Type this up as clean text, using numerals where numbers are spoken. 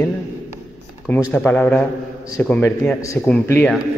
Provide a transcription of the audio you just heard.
Cómo esta palabra se cumplía.